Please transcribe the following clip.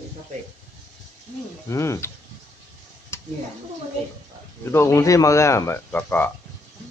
Hmm. Duduk kongsi makan kakak.